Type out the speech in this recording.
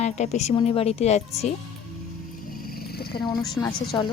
একটা পিসিমণির বাড়িতে যাচ্ছি, এখানে অনুষ্ঠান আছে, চলো।